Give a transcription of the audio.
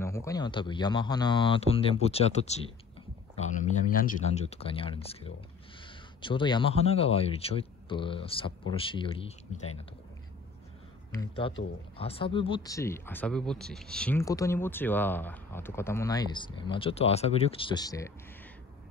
他には多分山花屯田墓地跡地、南何十何条とかにあるんですけど、ちょうど山花川よりちょっと札幌市寄りみたいなところね。あと、麻布墓地、新琴似墓地は跡形もないですね。まあちょっと麻布緑地として。